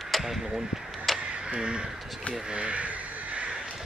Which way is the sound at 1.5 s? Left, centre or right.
Right.